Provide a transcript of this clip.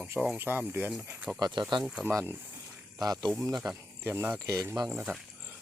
2-3 เดือนเขาก็จะกั้งประมาณ ตาตุ้มนะครับ เตรียมหน้าแข็งบ้างนะครับ